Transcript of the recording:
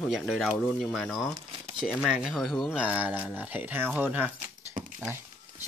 Thuộc dạng đời đầu luôn, nhưng mà nó sẽ mang cái hơi hướng là thể thao hơn ha. Đây.